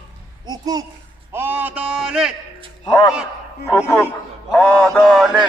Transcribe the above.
Hukuk, adalet. Hak, hukuk, adalet.